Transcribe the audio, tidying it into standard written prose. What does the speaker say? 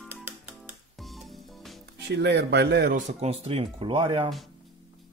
Și layer by layer o să construim culoarea.